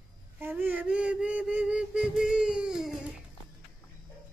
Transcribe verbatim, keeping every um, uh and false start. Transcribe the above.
Abby, Abby, Abby, Abby, Abby, Abby.